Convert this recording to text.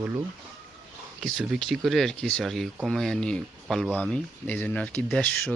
কিছু বিক্রি করে আর কিছু আর কি কমাই আনি পালবো আমি, এই জন্য আর কি 150।